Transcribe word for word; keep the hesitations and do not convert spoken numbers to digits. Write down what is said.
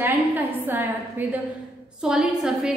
Land का हिस्सा है earth with solid surface.